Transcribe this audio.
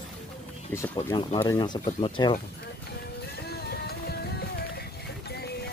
Di spot yang kemarin yang sempat mocel.